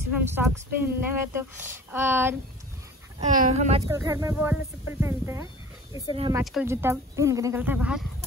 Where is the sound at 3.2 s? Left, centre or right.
Centre.